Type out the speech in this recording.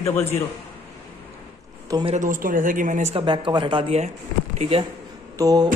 00। तो मेरे दोस्तों, जैसे कि मैंने इसका बैक कवर हटा दिया है, ठीक है। तो।